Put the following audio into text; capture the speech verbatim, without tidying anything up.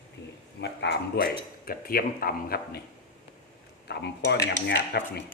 นี่มาตามด้วยกระเทียมตำครับนี่ ตำพ่อหยาบๆครับนี่